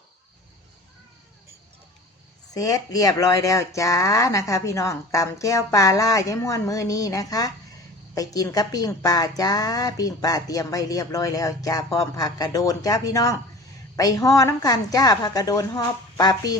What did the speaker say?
เสร็จเรียบร้อยแล้วจ้านะคะ พี่น้องตำแจ่วปลาร้ายายม่วนมื้อนี้นะคะ ไปกินกับปิ้งปลาจ้าปิ้งปลาเตรียมไว้เรียบร้อยแล้วจ้าพร้อมผักกระโดนจ้าพี่น้อง ไปห่อนำกันจ้าผักกระโดนห่อปลาปิ้ง